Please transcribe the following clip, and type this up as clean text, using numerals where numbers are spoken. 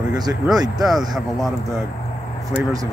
Because it really does have a lot of the flavors of